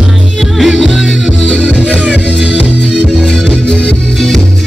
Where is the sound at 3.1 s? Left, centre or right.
Centre.